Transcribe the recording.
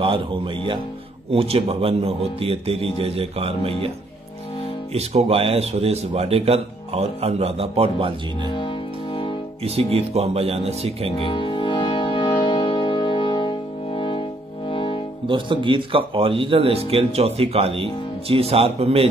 हो मैया, ऊंचे भवन में होती है तेरी जय जयकार मैया। इसको गाया है सुरेश वाडेकर और अनुराधा पौडवाल जी ने। इसी गीत को हम बजाना सीखेंगे। दोस्तों, गीत का ओरिजिनल स्केल चौथी काली जी शार्प।